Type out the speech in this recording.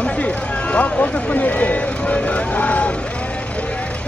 బాగా ఫోకస్ பண்ணி.